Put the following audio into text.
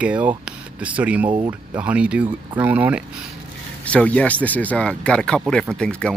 Scale, the sooty mold, the honeydew growing on it. So yes, this is got a couple different things going.